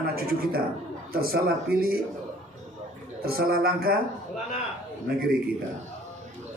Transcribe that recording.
Anak cucu kita tersalah pilih, tersalah langkah, negeri kita.